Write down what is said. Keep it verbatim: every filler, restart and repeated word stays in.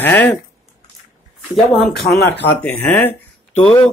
हैं, जब हम खाना खाते हैं तो।